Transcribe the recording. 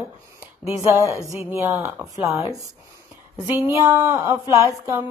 These are zinnia flowers. Zinnia flowers come